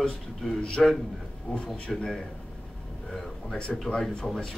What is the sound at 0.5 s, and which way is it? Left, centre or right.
Speech, left.